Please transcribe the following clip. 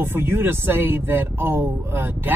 For you to say that, oh,